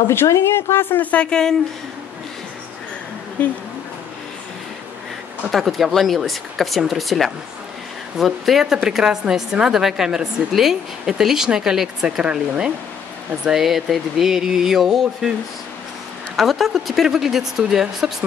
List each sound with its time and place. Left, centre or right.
0.1 s speech: left
1.1 s a woman's voice: centre
5.5 s a woman's voice: centre
16.3 s speech: centre